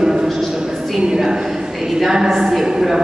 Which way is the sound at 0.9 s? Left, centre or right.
Centre.